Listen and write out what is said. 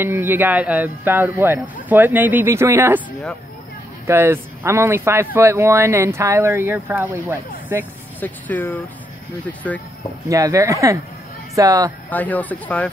And you got about, what, a foot maybe between us? Yep. Because I'm only 5'1", and Tyler, you're probably, what, 6? 6'2", maybe 6'3". Yeah, very. So. High heel, 6'5".